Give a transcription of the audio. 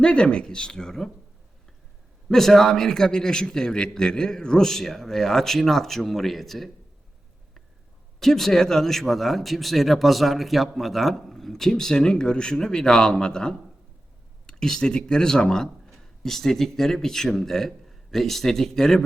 Ne demek istiyorum? Mesela Amerika Birleşik Devletleri, Rusya veya Çin Halk Cumhuriyeti kimseye danışmadan, kimseyle pazarlık yapmadan, kimsenin görüşünü bile almadan istedikleri zaman, istedikleri biçimde ve istedikleri